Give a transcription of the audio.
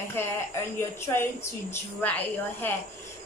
Hair and you're trying to dry your hair.